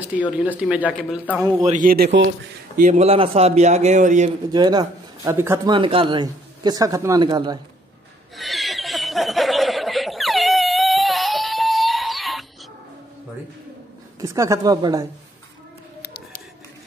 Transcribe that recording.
और यूनिवर्सिटी में जाके मिलता हूँ। और ये देखो, ये मौलाना साहब भी आ गए और ये जो है ना अभी खत्मा निकाल रहे हैं। किसका खत्मा निकाल रहा है? किसका खत्मा पड़ा है?